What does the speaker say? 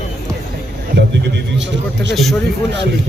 ডান দিকে দিয়ে দিয়েছে। থেকে শরীফুল আলী।